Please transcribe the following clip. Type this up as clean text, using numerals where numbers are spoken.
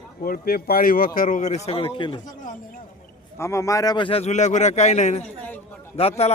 कोळपे, पाळी, वखर वगैरे सगळं केले. आम्हा माऱ्या बशा, झुल्या गुऱ्या काही नाही ना दाताला?